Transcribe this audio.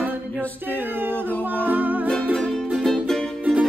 You're still the one.